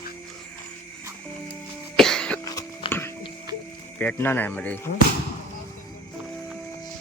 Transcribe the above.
पेटणार नाही मध्ये.